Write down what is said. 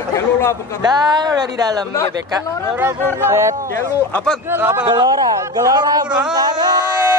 Dan udah di dalam GBK. Gelora Bung Karno. Apa? Gelora Bung Karno.